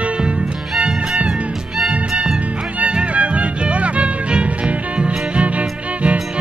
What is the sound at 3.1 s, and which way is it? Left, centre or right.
Music, right.